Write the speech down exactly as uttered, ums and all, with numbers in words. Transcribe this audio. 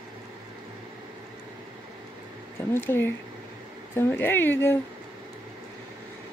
Come clear. Come, there you go.